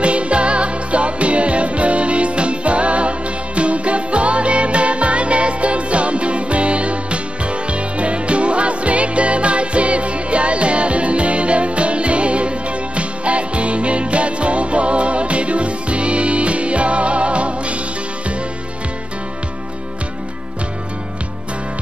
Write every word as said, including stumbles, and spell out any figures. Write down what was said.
Min dør, så bliver jeg blød ligesom før. Du kan få det med mig næsten som du vil. Men du har svigtet mig tit, jeg lærte lidt efter lidt, at ingen kan tro på det du siger.